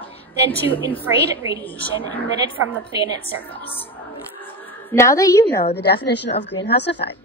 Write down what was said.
than to infrared radiation emitted from the planet's surface. Now that you know the definition of greenhouse effect,